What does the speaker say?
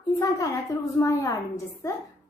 İnsan Kaynakları Uzman Yardımcısı.